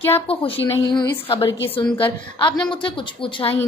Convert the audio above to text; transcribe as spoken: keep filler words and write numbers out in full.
क्या आपको खुशी नहीं हुई इस खबर की सुनकर? आपने मुझसे कुछ पूछा ही।